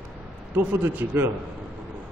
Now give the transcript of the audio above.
多复制几个。